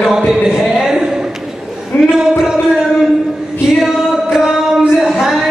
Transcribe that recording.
Not in the hand. No problem. Here comes a hand.